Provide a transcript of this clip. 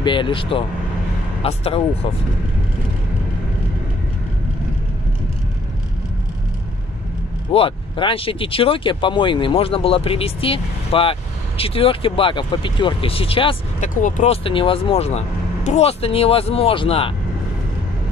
Или что? Остроухов. Вот, раньше эти чероки помойные можно было привезти по четверке баков, по пятерке. Сейчас такого просто невозможно. Просто невозможно!